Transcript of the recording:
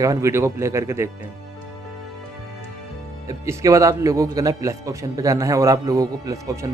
Video को play करके देखते हैं। इसके बाद आप लोगों को करना है प्लस के ऑप्शन पे जाना है और आप लोगों को प्लस के ऑप्शन।